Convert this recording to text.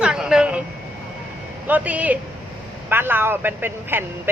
สั่งหนึ่ง โรตี บ้านเราเป็นแผ่น